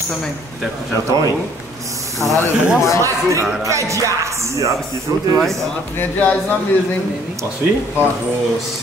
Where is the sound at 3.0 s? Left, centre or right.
Right.